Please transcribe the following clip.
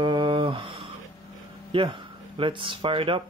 Yeah, let's fire it up.